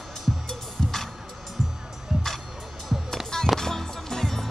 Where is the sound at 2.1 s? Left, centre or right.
Centre.